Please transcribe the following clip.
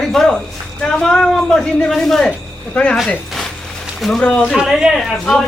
ભરો તો આમાં આમ બસ એમને ઘણી મળે તો તને હાથે નમ્ર. આ લઈ લે, આ.